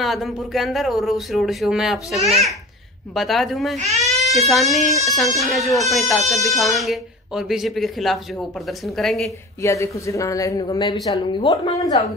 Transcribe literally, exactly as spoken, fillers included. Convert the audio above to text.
आदमपुर के अंदर। और उस रोड शो में आप सब ने बता दूं मैं, किसानी संगठन है जो अपनी ताकत दिखावेंगे और बीजेपी के खिलाफ जो है वो प्रदर्शन करेंगे। या देखो चिल्लाने लगे, मैं भी चलूंगी, वोट मांगने जाऊंगी।